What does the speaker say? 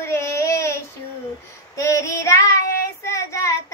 रे यीशु, तेरी राहें सजाता।